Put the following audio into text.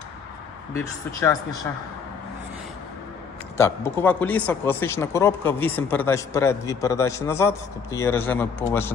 Більш сучасніша. Так, бокова куліса, класична коробка, 8 передач вперед, 2 передачі назад. Тобто є режими.